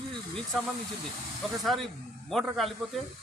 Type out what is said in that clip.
మీకు సంబంధించింది. ఒకసారి మోటార్ కాలిపోతే.